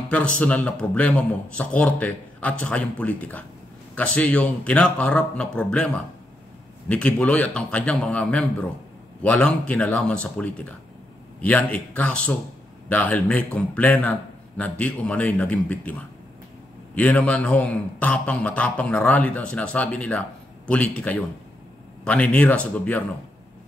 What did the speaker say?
Personal na problema mo sa korte at saka yung politika. Kasi yung kinakaharap na problema ni Quiboloy at ang kanyang mga membro, walang kinalaman sa politika. Yan ay kaso dahil may complainant na di umano'y naging biktima. Yun naman hong tapang matapang na rally na sinasabi nila, politika yun. Paninira sa gobyerno.